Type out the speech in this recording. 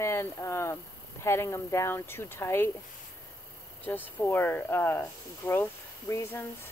And patting them down too tight just for growth reasons.